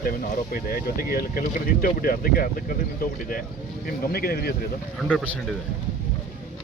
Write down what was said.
ಅನ್ನೋ ಆರೋಪ ಇದೆ. ಜೊತೆಗೆ ಕೆಲವು ಕಡೆ ನಿಂತೋಗ್ಬಿಟ್ಟಿದೆ, ಅರ್ಧಕ್ಕೆ ಅರ್ಧಕ್ಕೆ ಅರ್ಧಕ್ಕೆ ನಿಂತೋಗ್ಬಿಟ್ಟಿದೆ. ನಿಮ್ಮ ಗಮನಕ್ಕೆ ಇದೆಯಾ ಸರ್ ಇದು? 100% ಇದೆ.